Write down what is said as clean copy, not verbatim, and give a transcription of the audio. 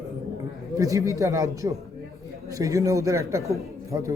পৃথিবীটা রাজ্য, সেই জন্য ওদের একটা খুব হয়তো।